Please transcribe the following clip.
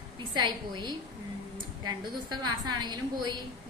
മിസ്സായി പോയി. 2 ദിവസത്തെ ക്ലാസ് ആണെങ്കിലും പോയി.